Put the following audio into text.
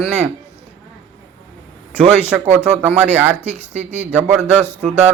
જોઈ શકો છો, તમારી આર્થિક સ્થિતિ જબરજસ્ત સુધારો.